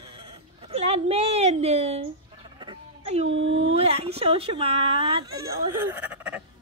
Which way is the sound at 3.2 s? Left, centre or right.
Right.